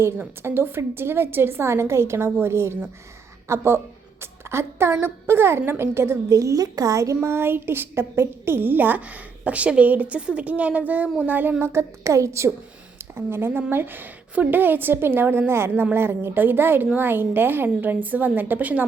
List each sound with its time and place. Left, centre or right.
0.4 s a woman's voice: right
11.6 s a woman's voice: right
13.1 s a woman's voice: right